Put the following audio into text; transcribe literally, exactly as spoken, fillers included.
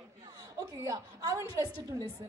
Okay, yeah, I'm interested to listen.